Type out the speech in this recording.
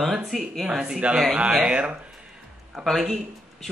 Banget sih, ya nggak sih Pasti dalam kayaknya ya. Air. Apalagi.